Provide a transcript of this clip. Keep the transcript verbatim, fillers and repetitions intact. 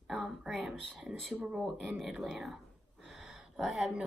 um, Rams in the Super Bowl in Atlanta. So I have no.